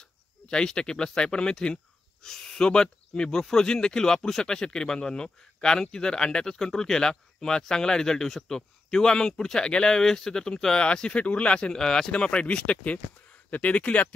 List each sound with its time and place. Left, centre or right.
0.0 s speech: centre
11.7 s speech: centre; by 14.0 s left